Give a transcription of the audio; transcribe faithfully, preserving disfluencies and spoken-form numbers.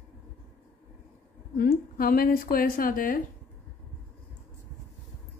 Hmm? How many squares are there?